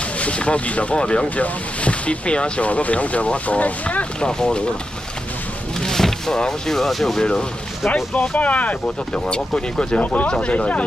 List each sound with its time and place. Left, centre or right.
0.2 s speech: left
1.3 s speech: left
4.2 s speech: centre
5.8 s speech: centre
7.2 s speech: centre
7.9 s speech: left
9.5 s speech: left